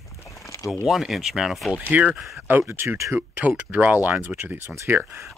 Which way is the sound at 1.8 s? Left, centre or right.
Right.